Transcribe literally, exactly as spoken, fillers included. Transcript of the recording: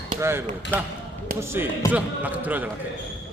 드라이브 딱, 푸시 쭉. 라켓 들어야죠, 라켓.